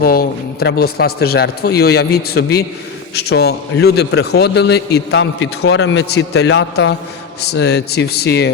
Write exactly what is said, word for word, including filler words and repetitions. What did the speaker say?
Бо треба було скласти жертву. І уявіть собі, що люди приходили, і там під хорами ці телята, ці всі.